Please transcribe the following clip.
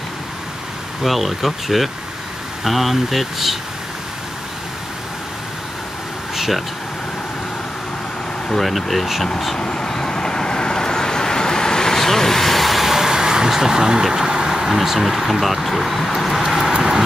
Well, I got here and it's shut for renovations. So, at least I found it and it's somewhere to come back to.